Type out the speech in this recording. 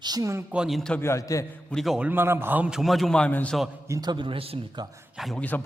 시민권 인터뷰할 때 우리가 얼마나 마음 조마조마하면서 인터뷰를 했습니까? 야, 여기서.